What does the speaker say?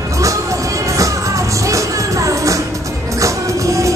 Come over here before I change my mind. Come and get it.